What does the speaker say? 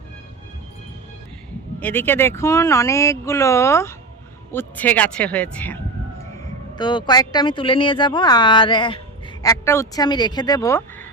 এদিকে দেখুন অনেকগুলো উচ্ছে গাছে হয়েছে, তো কয়েকটা আমি তুলে নিয়ে যাব, আর একটা উচ্ছে আমি রেখে দেব।